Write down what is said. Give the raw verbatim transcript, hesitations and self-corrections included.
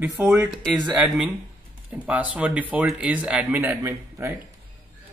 Default is admin and password default is admin admin, right?